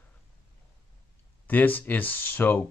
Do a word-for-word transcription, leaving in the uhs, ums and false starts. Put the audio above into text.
This is so